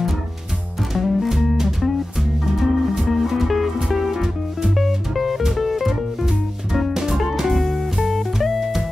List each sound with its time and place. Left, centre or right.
0.9 s music: centre
2.5 s music: centre
5.9 s music: centre